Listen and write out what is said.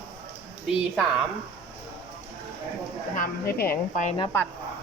D3 จะทำให้แผงไฟหน้าปัด